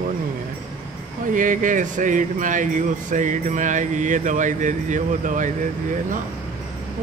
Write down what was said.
वो नहीं है। और ये कि इससे हीट में आएगी, उससे हीट में आएगी, ये दवाई दे दीजिए, वो दवाई दे दीजिए ना।